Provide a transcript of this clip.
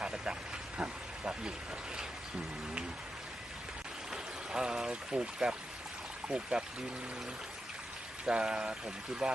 ค้าประจำ ครับ รับอยู่ครับ อืม ปลูกกับดิน จะผมคิดว่า